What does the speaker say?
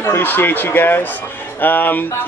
Appreciate you guys.